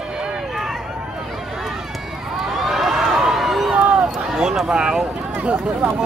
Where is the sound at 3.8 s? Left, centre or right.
Right.